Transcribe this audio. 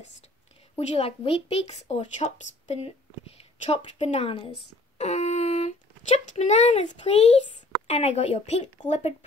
Would you like Weet-Bix or chopped bananas? Chopped bananas, please. And I got your pink leopard.